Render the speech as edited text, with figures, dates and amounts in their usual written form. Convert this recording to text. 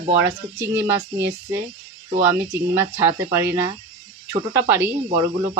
বর আজকে চিংড়ি মাছ নিয়ে এসছে, তো আমি চিংড়ি মাছ ছাড়াতে পারি না, ছোটোটা পারি, বড়গুলো।